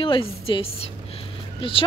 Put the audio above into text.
Здесь. Причем